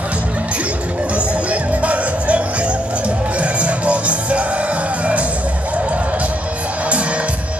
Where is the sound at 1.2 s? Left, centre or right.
Right.